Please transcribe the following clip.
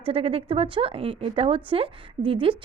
বাচ্চাটাকে দেখতে পাচ্ছ, এটা হচ্ছে দিদির।